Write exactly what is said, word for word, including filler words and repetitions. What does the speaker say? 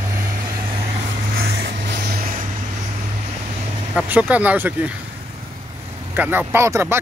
É pro seu canal isso aqui. Canal Paulo Trabac.